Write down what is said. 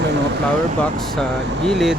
May mga flower box sa gilid.